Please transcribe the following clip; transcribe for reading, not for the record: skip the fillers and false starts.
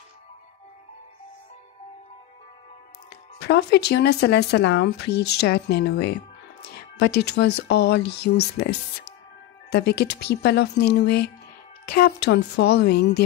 Prophet Yunus salam preached at Nineveh, but it was all useless. The wicked people of Nineveh kept on following their